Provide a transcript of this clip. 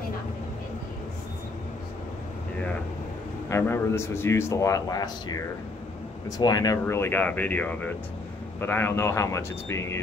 Not going to get used. Yeah. I remember this was used a lot last year. That's why I never really got a video of it. But I don't know how much it's being used.